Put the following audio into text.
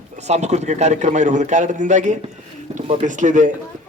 ಸಾಂಸ್ಕೃತಿಕ ಕಾರ್ಯಕ್ರಮ ಇರುವುದು ಕಾರಣದಿಂದಾಗಿ ತುಂಬ ಬಿಸಿಲಿದೆ.